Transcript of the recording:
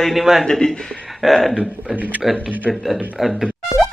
Ini mah jadi aduh, aduh, aduh, aduh, aduh.